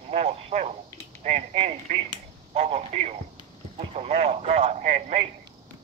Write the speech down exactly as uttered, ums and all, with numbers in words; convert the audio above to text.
More so than any beast of the field which the Lord God had made.